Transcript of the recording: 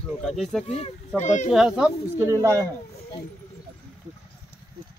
लोग का, जैसे कि सब बच्चे हैं, सब उसके लिए लाए हैं।